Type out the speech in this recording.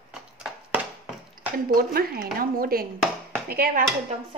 เพิ่นบดมาให้เนาะ หมูเด้ง แม่ไก่ว่าเพิ่นต้องใส